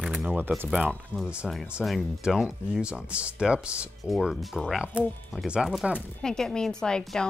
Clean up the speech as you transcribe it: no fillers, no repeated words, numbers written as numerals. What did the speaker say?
Really know what that's about. What is it saying? It's saying don't use on steps or gravel? Like, is that what that? I think it means like don't